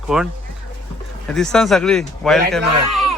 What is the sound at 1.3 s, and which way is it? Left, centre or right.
Speech, centre.